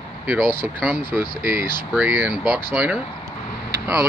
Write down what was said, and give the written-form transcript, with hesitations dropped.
It also comes with a spray-in box liner. Oh,